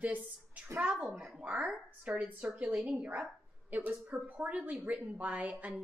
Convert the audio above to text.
This travel memoir started circulating Europe. It was purportedly written by a